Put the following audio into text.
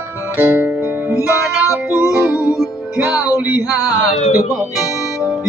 Manapun kau lihat. Kita ubah okey. Di